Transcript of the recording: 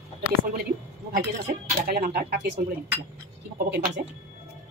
Test কৰিবলৈ দিম। মোৰ ভাইটি এজন আছে, জাকাৰিয়া নাম তাৰ, তাক টেষ্ট কৰিবলৈ দিম। সি মোক ক'ব কেনেকুৱা হৈছে।